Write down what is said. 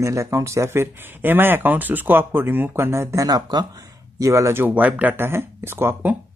Mail accounts या फिर MI accounts, उसको आपको रिमूव करना है। Then आपका ये वाला जो वाइप डाटा है इसको आपको